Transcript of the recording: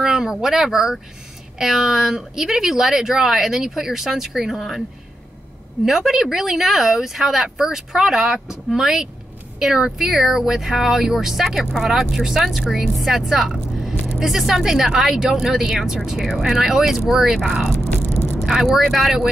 or whatever, and even if you let it dry and then you put your sunscreen on, nobody really knows how that first product might interfere with how your second product, your sunscreen, sets up. This is something that I don't know the answer to, and I always worry about. I worry about it.